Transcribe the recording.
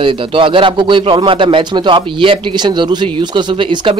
देता है। तो अगर आपको कोई प्रॉब्लम आता है मैथ्स में तो आप ये एप्लीकेशन जरूर से यूज कर सकते हैं। इसका भी